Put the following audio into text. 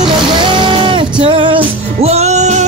Directors.